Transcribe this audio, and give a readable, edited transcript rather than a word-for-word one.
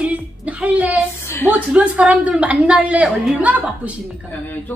할래, 뭐 주변 사람들 만날래, 얼마나 바쁘십니까? 예,